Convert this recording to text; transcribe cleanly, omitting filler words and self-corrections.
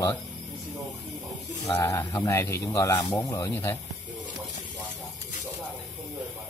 Lưỡi. Và hôm nay thì chúng tôi làm 4 lưỡi như thế.